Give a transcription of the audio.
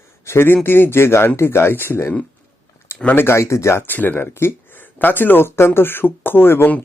সেদিন তিনি যে গানটি গাইছিলেন, মানে গাইতে যাচ্ছিলেন আর কি, তা ছিল অত্যন্ত সূক্ষ্ম এবং